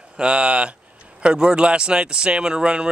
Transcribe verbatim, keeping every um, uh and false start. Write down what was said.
Uh, heard word last night the salmon are running.